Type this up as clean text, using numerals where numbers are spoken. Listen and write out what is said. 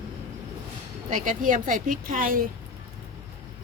ใส่กระเทียมใส่พริกไทย